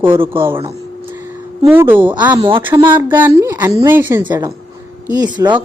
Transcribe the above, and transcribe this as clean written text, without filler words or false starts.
కోరుకోవడం. 3. ఆ మోక్ష మార్గాన్ని అన్వేషించడం. ఈ శ్లోకం.